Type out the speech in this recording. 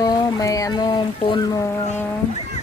May anong puno.